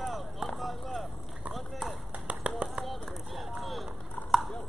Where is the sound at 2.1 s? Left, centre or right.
Right.